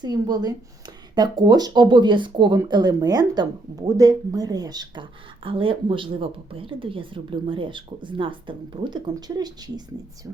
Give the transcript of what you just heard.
Символи. Також обов'язковим елементом буде мережка. Але, можливо, попереду я зроблю мережку з настилом прутиком через чисницю.